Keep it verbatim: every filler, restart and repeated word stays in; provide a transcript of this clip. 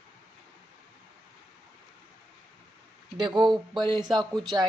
देखो ऊपर ऐसा कुछ आए।